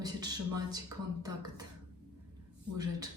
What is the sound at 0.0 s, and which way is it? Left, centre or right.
A man's voice, centre.